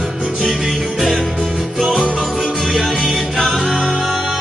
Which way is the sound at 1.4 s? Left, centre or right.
Right.